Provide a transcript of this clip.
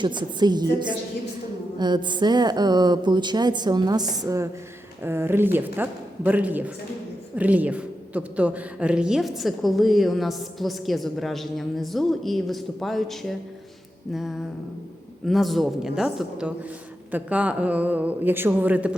Що це? Це гіпс. Це теж гіпс тонований. Це, виходить, у нас рельєф, так? Барельєф. Це рельєф. Рельєф. Тобто рельєф — це коли у нас плоске зображення внизу і виступаюче назовні. Да? Тобто така, якщо говорити про